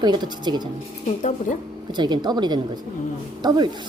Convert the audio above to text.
그럼 이것도 직책이잖아요. 그럼 더블이야? 그쵸, 이게 더블이 되는 거지. 더블.